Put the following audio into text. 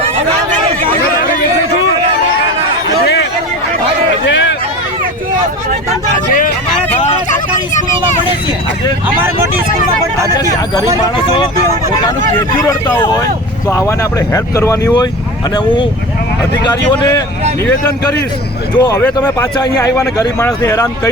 દારૂ વેચું છું. આજે અમારે સરકારી સ્કૂલોમાં ભણે છે, અમારે મોટી સ્કૂલમાં ભણતા નથી. આજે આ ગરીબ માણસો પોતાનું પેટ્યું રડતા હોય તો આવાને આપણે હેલ્પ કરવાની હોય. અને હું અધિકારીઓને નિવેદન કરીશ, જો હવે તમે પાછા અહીંયા આવ્યા ને ગરીબ માણસને હેરાન કરી.